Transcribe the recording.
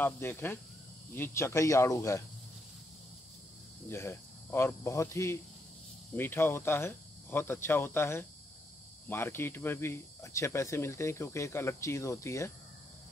आप देखें, ये चकई आड़ू है जो है, और बहुत ही मीठा होता है, बहुत अच्छा होता है। मार्केट में भी अच्छे पैसे मिलते हैं क्योंकि एक अलग चीज़ होती है।